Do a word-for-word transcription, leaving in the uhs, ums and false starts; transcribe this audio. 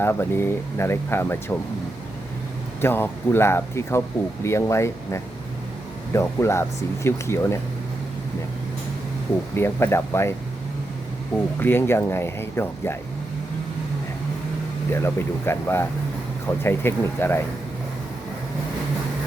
ครับวันนี้นาเล็กพามาชม จอกกุหลาบที่เขาปลูกเลี้ยงไว้นะ ดอกกุหลาบสีเขียวๆเนี่ย เนี่ย ปลูกเลี้ยงประดับไว้ ปลูกเลี้ยงยังไงให้ดอกใหญ่ เดี๋ยวเราไปดูกันว่าเขาใช้เทคนิคอะไร